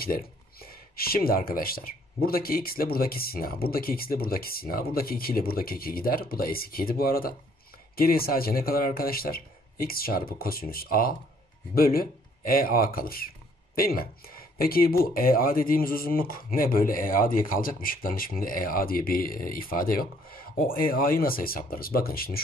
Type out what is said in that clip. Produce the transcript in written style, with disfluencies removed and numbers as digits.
Derim. Şimdi arkadaşlar, buradaki x ile buradaki sin A, buradaki x ile buradaki sin A, buradaki 2 ile buradaki 2 gider. Bu da S2 idi bu arada. Geriye sadece ne kalır arkadaşlar? X çarpı kosinüs A bölü EA kalır. Değil mi? Peki bu EA dediğimiz uzunluk ne, böyle EA diye kalacak mı? Şıkların şimdi EA diye bir ifade yok. O EA'yı nasıl hesaplarız? Bakın şimdi.